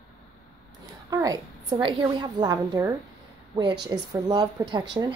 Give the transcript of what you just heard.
All right, so right here we have lavender, which is for love, protection, and